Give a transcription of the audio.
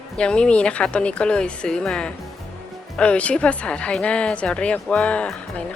ยังไม่มีนะคะ ตอนนี้ก็เลยซื้อมา ชื่อภาษาไทยน่าจะเรียกว่าอะไรนะ